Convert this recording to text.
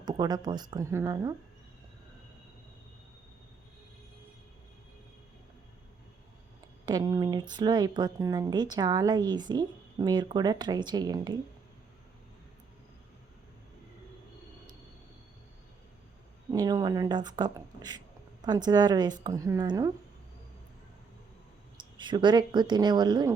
ఉప్పు కూడా పోసుకుంటున్నాను. 10 మినిట్స్లో అయిపోతుందండి, చాలా ఈజీ. మీరు కూడా ట్రై చేయండి. నేను 1.5 కప్ పంచదార వేసుకుంటున్నాను. షుగర్ ఎక్కువ తినేవాళ్ళు.